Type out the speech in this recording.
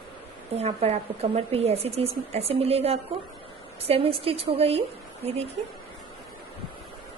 यहाँ पर आपको कमर पे ये ऐसी चीज़ ऐसे मिलेगा आपको, सेमी स्टिच होगा ये देखिए।